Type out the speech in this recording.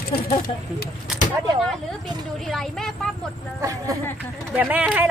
แล้วเดี๋ยว หรือบินดูทีไรแม่ปั้มหมดเลย เดี๋ยวแม่ให้